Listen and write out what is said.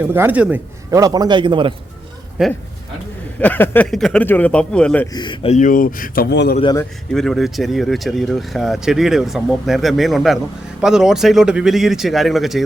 ഒന്ന് കാണിച്ചു തന്നെ, എവിടാ പണം കായ്ക്കുന്ന മരം? കാണിച്ചു കൊടുക്കുക, തപ്പുമല്ലേ? അയ്യോ, സംഭവം എന്ന് പറഞ്ഞാൽ ഇവരിവിടെ ചെറിയൊരു ചെടിയുടെ ഒരു സംഭവം നേരത്തെ മേലുണ്ടായിരുന്നു. അപ്പോൾ അത് റോഡ് സൈഡിലോട്ട് വിപുലീകരിച്ച് കാര്യങ്ങളൊക്കെ ചെയ്തു.